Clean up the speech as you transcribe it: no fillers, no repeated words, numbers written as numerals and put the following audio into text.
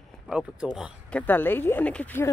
Hoop ik toch. Ik heb daar Lady en ik heb hier